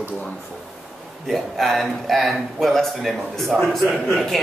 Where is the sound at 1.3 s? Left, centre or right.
Centre.